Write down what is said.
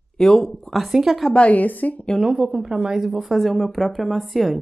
Assim que acabar esse, eu não vou comprar mais e vou fazer o meu próprio amaciante.